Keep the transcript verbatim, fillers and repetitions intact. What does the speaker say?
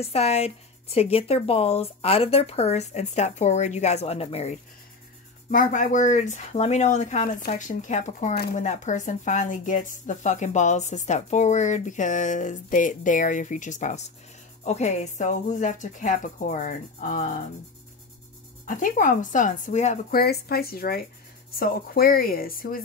Decide to get their balls out of their purse and step forward, you guys will end up married. Mark my words. Let me know in the comment section, Capricorn, when that person finally gets the fucking balls to step forward, because they, they are your future spouse. Okay, so who's after Capricorn? Um, I think we're almost done. So we have Aquarius and Pisces, right? So Aquarius, who is